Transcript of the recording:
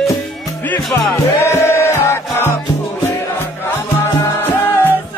Viva! É a capoeira, camarada.